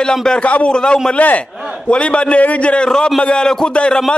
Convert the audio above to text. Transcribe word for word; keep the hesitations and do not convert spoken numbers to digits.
Lambeerka abuurdaw malee waliba dheegi jiray roob magaalo ku dayra.